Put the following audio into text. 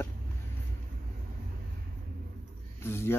Pues ya.